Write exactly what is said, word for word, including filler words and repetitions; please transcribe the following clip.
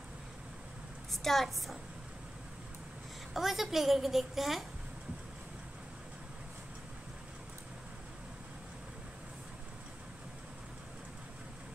Start song. अब इसे play करके देखते हैं।